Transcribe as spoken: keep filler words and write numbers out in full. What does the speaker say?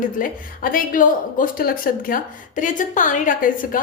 घेतलंय. आता एक लो गोष्ट लक्षात घ्या, तर याच्यात पाणी टाकायचं का?